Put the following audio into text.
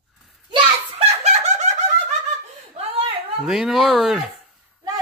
Yes! One more. Lean forward.